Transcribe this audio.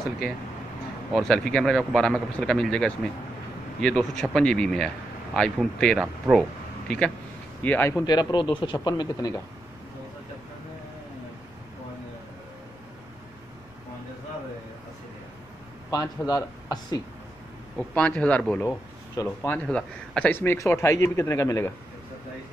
के हैं और सेल्फी कैमरा भी आपको 12 मेगापिक्सल का मिल जाएगा इसमें। ये 256 GB में है आईफोन 13 प्रो, ठीक है। ये आईफोन 13 प्रो 256 में कितने का? 5080। वो 5000 बोलो, चलो 5000। अच्छा, इसमें 128 GB कितने का मिलेगा?